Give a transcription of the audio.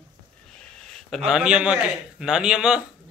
नानी अम्मा की, नानी अम्मा।